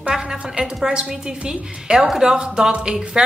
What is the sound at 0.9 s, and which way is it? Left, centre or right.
A woman's voice, right.